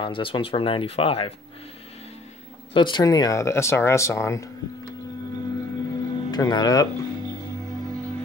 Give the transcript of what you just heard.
This one's from 95. So let's turn the SRS on. Turn that up.